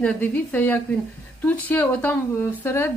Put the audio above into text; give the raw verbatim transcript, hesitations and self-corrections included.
Дивіться, як він. Тут ще отам всередині.